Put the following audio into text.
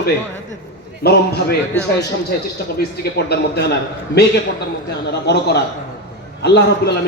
নরম ভাবে বুঝায় সমঝায় চেষ্টা করবে স্ত্রীকে পর্দার মধ্যে আনার, মেয়েকে পর্দার মধ্যে আনার, বড় করার। আল্লাহ রাব্বুল আলামিন।